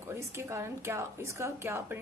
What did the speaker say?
और इसके कारण क्या, इसका क्या।